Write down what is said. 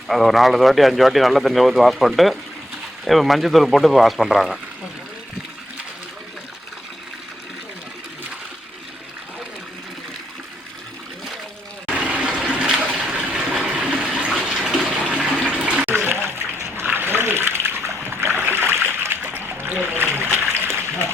அதை ஒரு 4 வாட்டி 5 வாட்டி நல்ல தண்ணி ஊற்றி வாஷ் பண்ணிட்டு இப்போ மஞ்சள் தூள் போட்டு இப்போ வாஷ் பண்ணுறாங்க.